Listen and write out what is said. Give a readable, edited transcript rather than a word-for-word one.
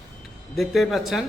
দেখতেই পাচ্ছেন।